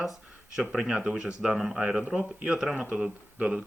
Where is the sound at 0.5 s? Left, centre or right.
Centre.